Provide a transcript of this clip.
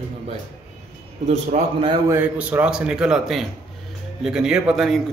भाई उधर सुराख बनाया हुआ है, एक उस सुराख से निकल आते हैं, लेकिन ये पता नहीं।